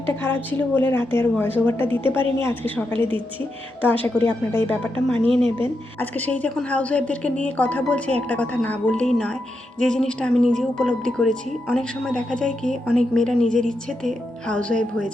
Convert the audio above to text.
একটা খারাপ ছিল বলে রাতে আর ভয়েস ওভারটা দিতে পারিনি, আজকে সকালে দিচ্ছি। তো আশা করি আপনারা এই ব্যাপারটা মানিয়ে নেবেন। আজকে সেই যখন হাউস ওয়াইফদেরকে নিয়ে কথা বলছি, একটা কথা না বললেই নয়, যে জিনিসটা আমি নিজে উপলব্ধি করেছি। অনেক সময় দেখা যায় কি, অনেক মেয়েরা নিজের ইচ্ছেতে হাউস ওয়াইফ হয়ে।